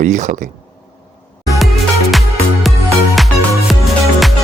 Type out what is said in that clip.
Поїхали!